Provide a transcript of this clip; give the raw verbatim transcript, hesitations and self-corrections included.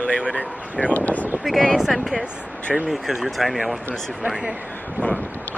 Lay with it. Here, hold this. We got your sun kiss. Trade me because you're tiny. I want them to see from okay. Hold on.